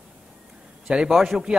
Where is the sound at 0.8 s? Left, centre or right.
Right.